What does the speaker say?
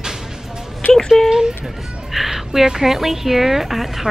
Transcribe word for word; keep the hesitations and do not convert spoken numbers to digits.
Kingston! We are currently here at Target.